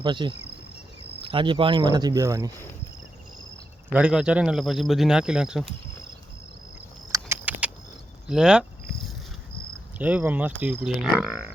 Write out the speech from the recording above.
પછી આજે પાણીમાં નથી બેવાની. ઘડીક વાર ચરે ને એટલે પછી બધી નાખી નાખશું. લે, એવી પણ મસ્તી ઉપડી એની.